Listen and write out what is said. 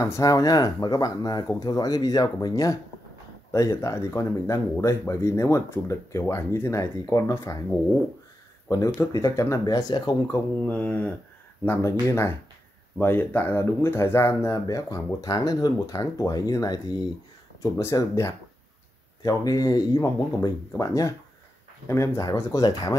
Làm sao nhá, mời các bạn cùng theo dõi cái video của mình nhá. Đây hiện tại thì con nhà mình đang ngủ đây, bởi vì nếu mà chụp được kiểu ảnh như thế này thì con nó phải ngủ, còn nếu thức thì chắc chắn là bé sẽ không nằm được như thế này. Và hiện tại là đúng cái thời gian bé khoảng 1 tháng đến hơn 1 tháng tuổi như thế này thì chụp nó sẽ được đẹp theo cái ý mong muốn của mình các bạn nhé. Em giải có giải thảm.